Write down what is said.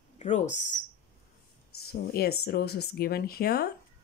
Rose. So yes, rose is given here.